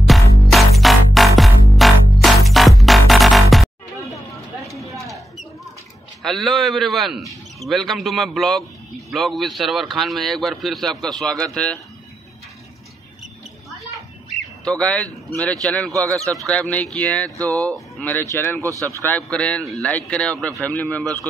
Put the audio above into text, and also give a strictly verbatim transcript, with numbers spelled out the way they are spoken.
Hello everyone, welcome to my blog blog with Sarwar Khan में एक बार फिर से आपका स्वागत है। तो गाइस, मेरे चैनल को अगर सब्सक्राइब नहीं किए हैं तो मेरे चैनल को सब्सक्राइब करें, लाइक करें, अपने फैमिली मेम्बर्स को।